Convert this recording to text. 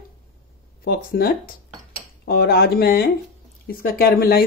Fox नट, और आज मैं इसका कैरमलाइज।